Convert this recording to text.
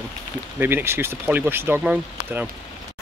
Maybe an excuse to polybush the dog mound, don't know.